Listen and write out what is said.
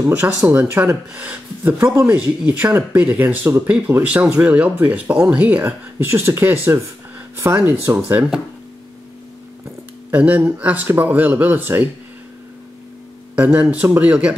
Much hassle than trying to. The problem is you're trying to bid against other people, which sounds really obvious, but on here it's just a case of finding something and then ask about availability, and then somebody will get